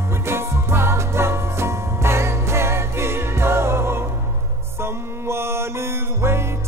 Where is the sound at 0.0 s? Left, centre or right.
Right.